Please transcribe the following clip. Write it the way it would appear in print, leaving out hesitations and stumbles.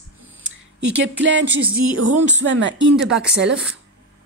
Ik heb kleintjes die rondzwemmen in de bak zelf.